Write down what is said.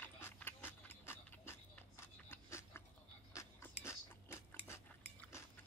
はひょうのような氷の粒が降ったことが確認されました。